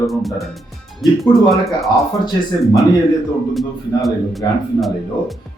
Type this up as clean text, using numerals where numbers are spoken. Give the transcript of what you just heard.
ఉంటారని. ఇప్పుడు వాళ్ళకి ఆఫర్ చేసే మనీ ఏదైతే ఉంటుందో ఫినాలేలో, గ్రాండ్ ఫినాలేలో.